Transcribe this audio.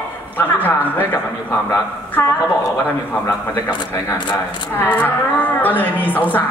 ทำทุกทางเพื่อให้กลับมามีความรัก ครับ เพราะเขาบอกเราว่าถ้ามีความรักมันจะกลับมาใช้งานได้ ครับก็เลยมีสาว